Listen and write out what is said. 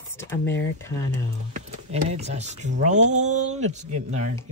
Americano. And it's a strong, it's getting our.